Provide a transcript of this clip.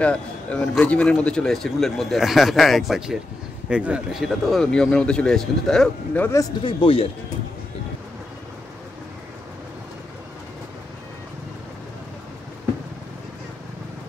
মানে রেজিমেন্টের মধ্যে চলে এসেছে, রুলের মধ্যে আর কি, পাচ্ছি আর কি। সেটা তো নিয়মের মধ্যে চলে এসেছে, কিন্তু তাই নেভারদলেস দুটোই বই আর কি।